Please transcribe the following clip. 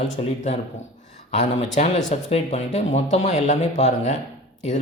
சொல்லிட்டு தான் இருப்போம். அதை நம்ம சேனலை சப்ஸ்கிரைப் பண்ணிவிட்டு மொத்தமாக எல்லாமே பாருங்கள். இதில்.